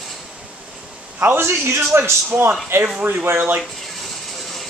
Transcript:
How is it you just, like, spawn everywhere, like...